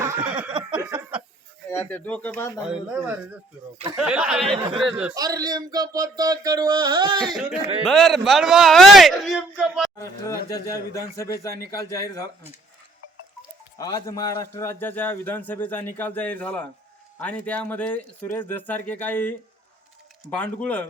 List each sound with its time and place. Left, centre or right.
0.0 s a sound: centre
1.8 s speech: centre
4.5 s speech: centre
4.9 s speech: centre
7.3 s speech: centre
10.0 s a man's voice: centre
13.7 s a man's voice: centre